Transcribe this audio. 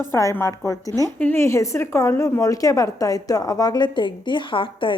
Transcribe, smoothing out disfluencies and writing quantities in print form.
Fry ಮಾಡ್ಕೊಳ್ತೀನಿ. ಇಲ್ಲಿ ಹೆಸರು ಕಾಳು ಮೊಳಕೆ ಬರ್ತಾಯಿತ್ತು, ಆವಾಗಲೇ ತೆಗ್ದು ಹಾಕ್ತಾ.